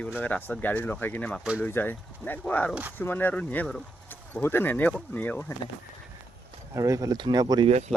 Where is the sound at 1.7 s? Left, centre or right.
Left.